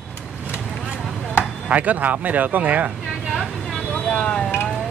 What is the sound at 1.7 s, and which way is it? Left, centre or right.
Speech, right.